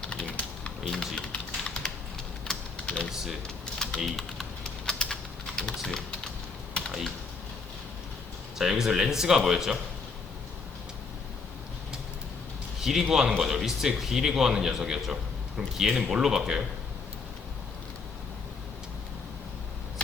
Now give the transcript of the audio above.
In range length a int i. 자, 여기서 length가 뭐였죠? 길이 구하는 거죠. 리스트의 길이 구하는 녀석이었죠. 그럼 얘는 뭘로 바뀌어요?